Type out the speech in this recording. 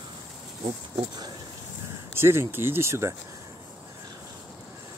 Оп, оп. Серенький, иди сюда.